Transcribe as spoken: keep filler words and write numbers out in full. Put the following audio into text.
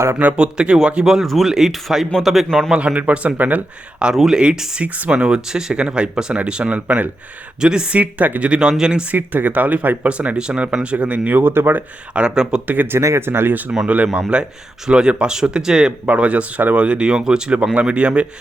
আর আপনারা প্রত্যেকে ওয়াকিবহাল, rule eight five মোতাবেক normal hundred percent panel, আর rule eight six মানে হচ্ছে সেখানে five percent additional panel. যদি সিট থাকে, যদি নন জয়েনিং সিট থাকে, তাহলেই five percent additional panel সেখানে নিয়োগ হতে পারে। আর আপনারা প্রত্যেকে জেনে গেছেন আলী হোসেন মণ্ডলের মামলায় ষোলো হাজার পাঁচশোতে যে বারো হাজার, সাড়ে বারো হাজার নিয়োগ হয়েছিল বাংলা মিডিয়ামে।